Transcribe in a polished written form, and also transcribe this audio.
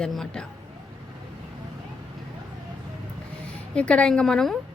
అనమాట. ఇక్కడ ఇంకా మనము.